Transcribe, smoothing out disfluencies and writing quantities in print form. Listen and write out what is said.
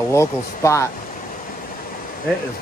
A local spot. It is